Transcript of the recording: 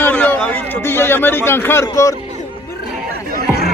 DJ American Hardcore.